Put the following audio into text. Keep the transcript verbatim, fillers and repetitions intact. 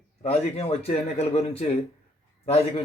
రాజకీయం వచ్చే ఎన్నికల గురించి రాజకీయం.